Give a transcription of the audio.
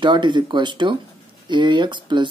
Dot is equals to ax plus.